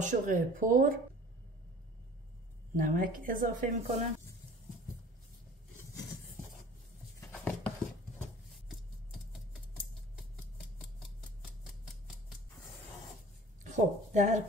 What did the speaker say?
قاشق پر نمک اضافه می‌کنم. خب در.